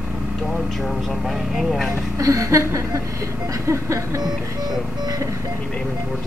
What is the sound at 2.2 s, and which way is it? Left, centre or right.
Vehicle, right.